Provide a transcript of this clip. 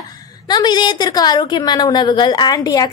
நம்ம இதயத்திற்கு ஆரோக்கியமான உணவுகள், ஆன்டி